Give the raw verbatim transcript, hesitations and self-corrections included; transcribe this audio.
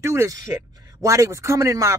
do this shit. While they was coming in my